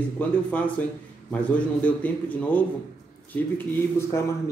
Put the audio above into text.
Em quando eu faço, hein? Mas hoje não deu tempo de novo, tive que ir buscar a marmita.